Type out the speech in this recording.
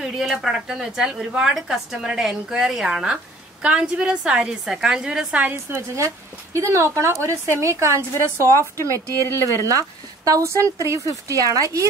വീഡിയോയിലെ പ്രൊഡക്റ്റ് എന്ന് വെച്ചാൽ ഒരുപാട് കസ്റ്റമറുടെ എൻക്വയറി ആണ് കാഞ്ചീപുരം സാരീസ്. കാഞ്ചീപുരം സാരീസ് എന്ന് വെച്ച് കഴിഞ്ഞാൽ ഇത് നോക്കണം, ഒരു സെമി കാഞ്ചീപുരം സോഫ്റ്റ് മെറ്റീരിയലിൽ വരുന്ന 1350 ആണ്. ഈ